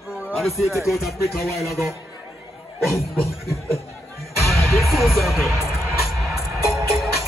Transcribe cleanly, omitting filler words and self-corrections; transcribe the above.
I see you take out a brick a while ago. Alright, full circle.